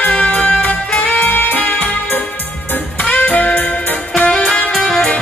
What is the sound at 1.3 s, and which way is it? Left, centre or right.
Music, left.